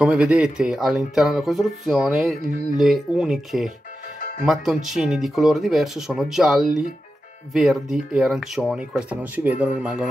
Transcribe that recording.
Come vedete all'interno della costruzione le uniche mattoncini di colore diverso sono gialli, verdi e arancioni. Questi non si vedono, rimangono.